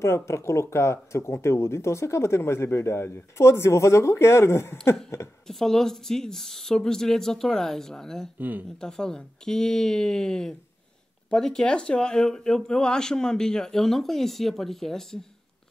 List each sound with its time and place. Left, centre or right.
0.0 s speech: left
5.5 s speech: centre
8.4 s speech: right
8.7 s speech: centre